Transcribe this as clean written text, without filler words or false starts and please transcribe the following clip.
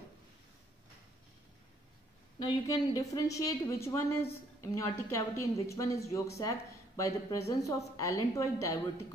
Now you can differentiate which one is amniotic cavity and which one is yolk sac by the presence of allantoic diverticulum.